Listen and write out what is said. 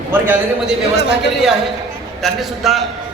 वर गॅलरीमध्ये व्यवस्था केलेली आहे, त्यांनी सुद्धा.